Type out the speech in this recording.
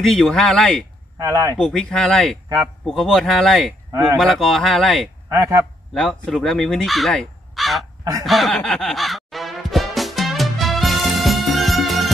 ที่อยู่5 ไร่ 5 ไร่ ปลูกพริก5 ไร่ ครับ ปลูกข้าวโพด5 ไร่ปลูกมะละกอ5 ไร่ ครับ แล้วสรุปแล้วมีพื้นที่กี่ไร่ อ่ะ